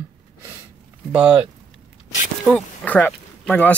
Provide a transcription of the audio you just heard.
But, oh, crap, my glasses.